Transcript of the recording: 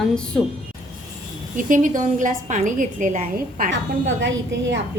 Soup. इथे मी 2 glass पाणी घेतलेलं आहे. आपण बघा, इथे हे आपलं.